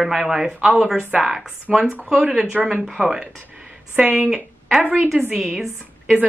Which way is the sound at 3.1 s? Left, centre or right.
Centre.